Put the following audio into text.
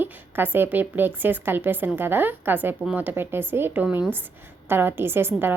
కాసేపు ఇప్పుడు ఎగ్స్ వేసి కలిపేసాను కదా, కాసేపు మూత పెట్టేసి 2 మినిట్స్ తర్వాత తీసేసిన తర్వాత.